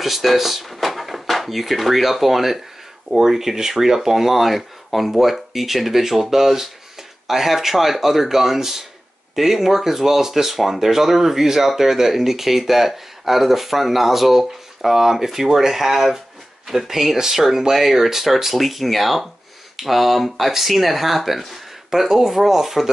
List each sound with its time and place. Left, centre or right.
0.0 s speech: centre